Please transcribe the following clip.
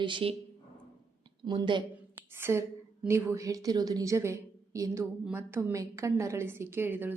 ರಿಷಿ. ಮುಂದೆ, ಸರ್, ನೀವು ಹೇಳ್ತಿರೋದು ನಿಜವೇ ಎಂದು ಮತ್ತೊಮ್ಮೆ ಕಣ್ಣರಳಿಸಿ ಕೇಳಿದಳು.